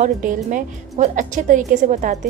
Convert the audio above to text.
और डिटेल में बहुत अच्छे तरीके से बताते।